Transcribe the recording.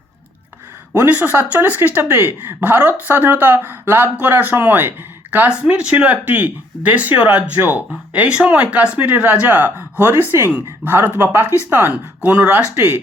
1947 খ্রিস্টাব্দে ভারত স্বাধীনতা লাভ করার সময় কাশ্মীর ছিল একটি দেশীয় রাজ্য। এই সময় কাশ্মীরের রাজা হরি সিং ভারত বা পাকিস্তান কোনো রাষ্ট্রে